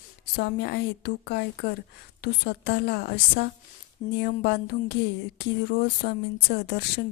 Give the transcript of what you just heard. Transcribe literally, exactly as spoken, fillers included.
स्वामी आहे. तू काय कर, तू स्वतःला असा नियम बांधून घे की रोज स्वामींचं दर्शन.